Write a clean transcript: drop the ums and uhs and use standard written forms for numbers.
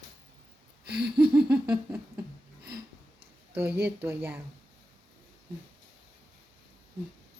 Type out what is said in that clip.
ตัวยืดตัวยาว